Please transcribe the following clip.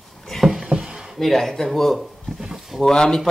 Mira, este es el juego. Jugaban mis